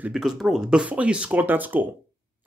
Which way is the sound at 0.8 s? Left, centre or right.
Right.